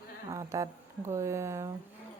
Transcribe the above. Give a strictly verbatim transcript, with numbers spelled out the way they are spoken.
তাত গৈ।